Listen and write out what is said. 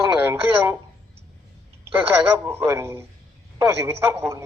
งนั่นคือยังคล้ายๆ กับเราสิไปทำบุญ